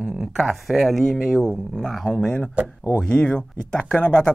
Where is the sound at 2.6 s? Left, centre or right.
Right.